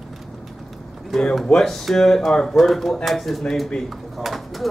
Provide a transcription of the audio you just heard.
Then what should our vertical axis name be? The column.